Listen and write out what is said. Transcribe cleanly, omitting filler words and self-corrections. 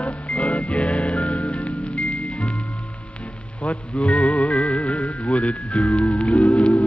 Again. What good would it do?